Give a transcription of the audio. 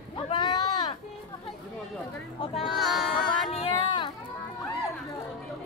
Opa! Opa! Opa niya!